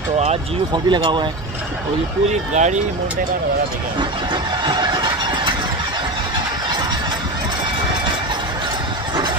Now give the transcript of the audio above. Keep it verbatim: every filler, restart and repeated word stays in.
तो आज जी you forty लगा हुआ है और ये पूरी गाड़ी मुड़ने का नज़ारा देखें।